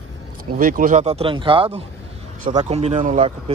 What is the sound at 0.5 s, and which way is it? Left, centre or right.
Speech, right.